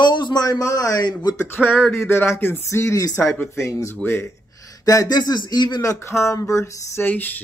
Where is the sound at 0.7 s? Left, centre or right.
Left.